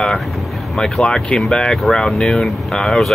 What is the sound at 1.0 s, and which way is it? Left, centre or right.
Speech, centre.